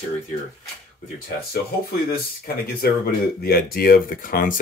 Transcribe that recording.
With your test. So hopefully this kind of gives everybody the idea of the concept.